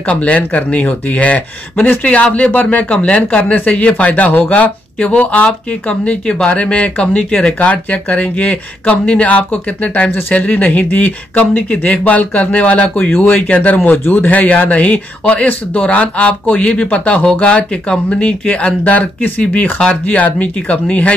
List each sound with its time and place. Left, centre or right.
0.0 s speech: left
13.1 s speech: left
13.4 s speech: left